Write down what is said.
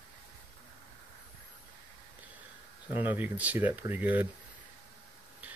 So I don't know if you can see that pretty good.